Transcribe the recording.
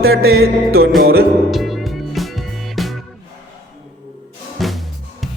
8 90.